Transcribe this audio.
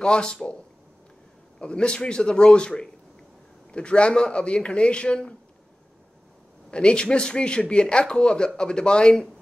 Gospel, of the mysteries of the Rosary, the drama of the Incarnation, and each mystery should be an echo of a divine